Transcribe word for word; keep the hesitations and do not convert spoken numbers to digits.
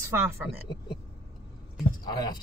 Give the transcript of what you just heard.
Far from it. I have.